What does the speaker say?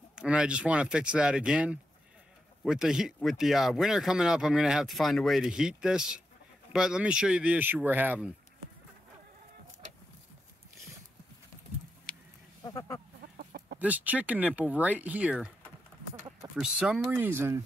And I just want to fix that again. With the heat, with the winter coming up, I'm going to have to find a way to heat this. But let me show you the issue we're having. This chicken nipple right here, for some reason,